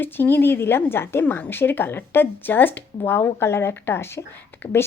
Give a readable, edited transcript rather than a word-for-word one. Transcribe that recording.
চিনি দিয়ে দিলাম যাতে মাংসের কালারটা just wow colour একটা আসে। বেশ।